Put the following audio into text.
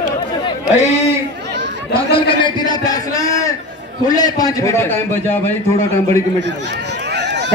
भाई दंगल कमेटी का फैसला है, खुले 5 मिनट। थोड़ा टाइम बचा भाई, थोड़ा टाइम बड़ी कमेटी।